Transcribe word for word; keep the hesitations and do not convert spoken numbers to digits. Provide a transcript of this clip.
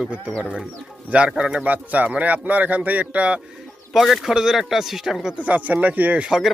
করতে পারবেন, যার কারণে বাচ্চা মানে আপনার এখান থেকে একটা পকেট খরচের একটা সিস্টেম করতে চাচ্ছেন নাকি শখের?